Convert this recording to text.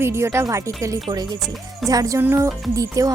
ভিডিওটা ভার্টিক্যালি করে গেছি, যার জন্য দিতেও।